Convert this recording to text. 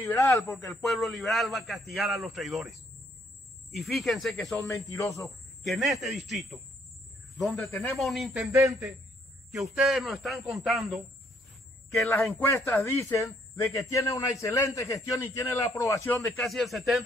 Liberal, porque el pueblo liberal va a castigar a los traidores. Y fíjense que son mentirosos, que en este distrito, donde tenemos un intendente que ustedes nos están contando, que las encuestas dicen de que tiene una excelente gestión y tiene la aprobación de casi el 70.